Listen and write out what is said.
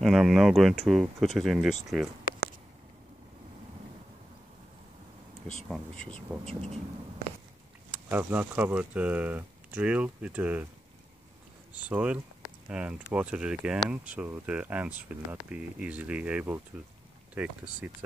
And I'm now going to put it in this drill. This one which is watered. I've now covered the drill with the soil and watered it again so the ants will not be easily able to take the seeds.